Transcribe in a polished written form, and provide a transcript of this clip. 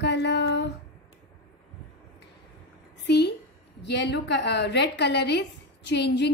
Color. See, red color is changing.